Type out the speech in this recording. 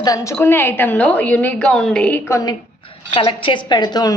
దంచుకునే ఐటెంలో యూనిక్గా ఉండి కొన్ని కలెక్ట్ చేసి పెడుతూ.